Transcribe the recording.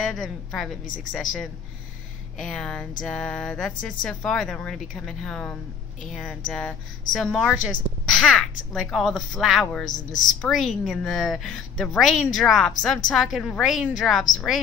A private music session. And that's it so far. Then we're going to be coming home. And so March is packed, like all the flowers and the spring and the raindrops. I'm talking raindrops.